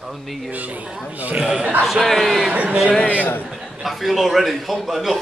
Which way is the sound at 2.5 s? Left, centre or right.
Right.